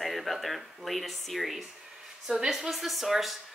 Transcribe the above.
Excited about their latest series. So this was the source.